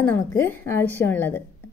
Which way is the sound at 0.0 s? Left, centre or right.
Centre.